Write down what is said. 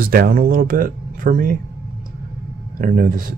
Down a little bit for me. I don't know this.